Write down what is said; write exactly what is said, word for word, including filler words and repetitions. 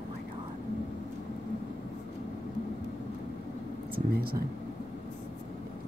Oh my god. It's amazing.